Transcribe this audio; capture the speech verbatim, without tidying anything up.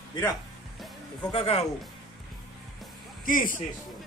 Mirá, enfoca acá, Gu. ¿Qué es eso?